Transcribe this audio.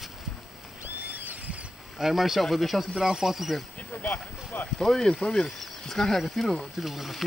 Aí, Marcelo, vou deixar você tirar uma foto dele. Vem por baixo, vem por baixo. Tô indo, tô vindo. Descarrega, tira o negocinho.